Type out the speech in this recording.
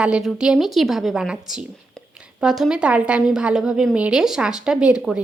তালের রুটি আমি কিভাবে বানাচ্ছি। প্রথমে তালটা আমি ভালোভাবে মেড়ে শাঁসটা বের করে।